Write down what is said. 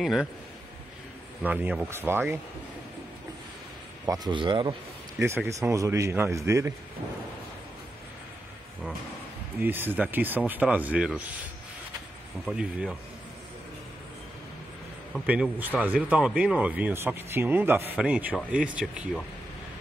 Né? Na linha Volkswagen 4.0. Esses aqui são os originais dele. Ó. E esses daqui são os traseiros. Como pode ver, ó. Um pneu, os traseiros estavam bem novinhos, só que tinha um da frente, ó, este aqui, ó.